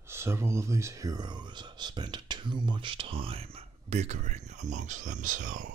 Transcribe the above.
Several of these heroes spent too much time bickering amongst themselves.